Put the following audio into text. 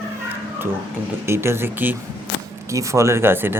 তো কিন্তু এইটা যে কি কি ফলের গাছ এটা।